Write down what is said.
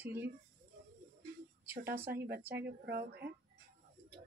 छोटा सा ही बच्चा के फ्रॉक है।